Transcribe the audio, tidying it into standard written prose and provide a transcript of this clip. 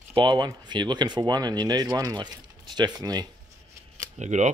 Buy one if you're looking for one and you need one. Like, it's definitely a good option.